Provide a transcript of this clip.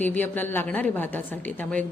Gravy आपल्याला लागणार आहे भातासाठी, त्यामुळे.